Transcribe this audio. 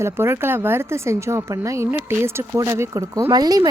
சில பொருட்களை வறுத்து செஞ்சோம் அப்படின்னா இன்னும் டேஸ்ட்டு கூடவே கொடுக்கும். மல்லி.